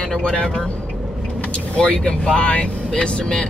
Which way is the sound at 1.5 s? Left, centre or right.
Left.